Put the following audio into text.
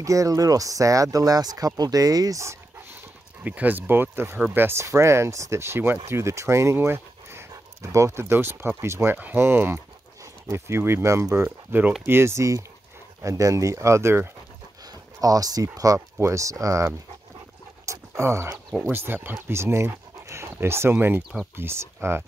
Get a little sad the last couple days because both of her best friends that she went through the training with, both of those puppies went home. If you remember little Izzy, and then the other Aussie pup was, what was that puppy's name? There's so many puppies.